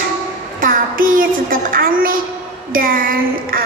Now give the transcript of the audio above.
Tapi tetap aneh dan.